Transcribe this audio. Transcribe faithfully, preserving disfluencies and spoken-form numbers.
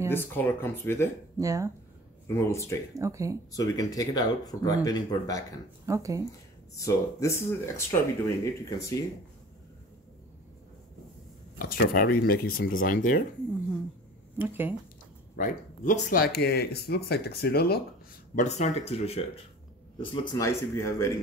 This collar comes with a Yeah. removable stay. Okay. So we can take it out for dry cleaning, put it back in. Okay. So this is extra we doing it. You can see extra fabric making some design there. Mm-hmm. Okay. Right? Looks like a, it looks like tuxedo look, but it's not tuxedo shirt. This looks nice if you have wedding.